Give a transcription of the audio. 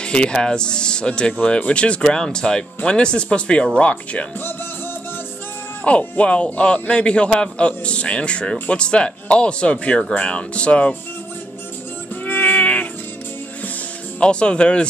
He has a Diglett, which is ground type, when this is supposed to be a rock gym. Oh, well, maybe he'll have a Sandshrew. What's that? Also pure ground, so... Also, there is